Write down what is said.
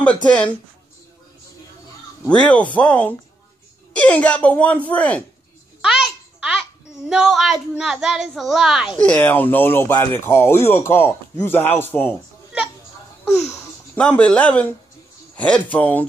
Number 10, real phone. You ain't got but one friend. No, I do not. That is a lie. Yeah, I don't know nobody to call. Who you gonna call? Use a house phone. No. Number 11, headphones.